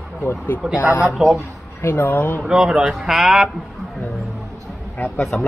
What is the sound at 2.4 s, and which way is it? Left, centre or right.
Speech, centre.